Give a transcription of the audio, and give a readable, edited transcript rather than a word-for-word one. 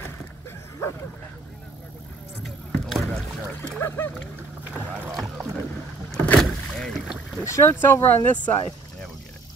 Don't worry about the shirt. Dry rock. There you go. The shirt's over on this side. Yeah, we'll get it.